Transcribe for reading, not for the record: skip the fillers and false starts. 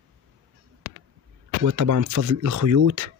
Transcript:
وطبعا بفضل الخيوط.